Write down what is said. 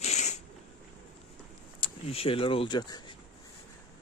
İyi şeyler olacak.